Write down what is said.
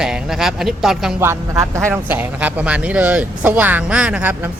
งนะครับ อันนี้ตอนกลางวันนะครับ จะให้ลำแสงนะครับ ประมาณนี้เลย สว่างมากนะครับลำ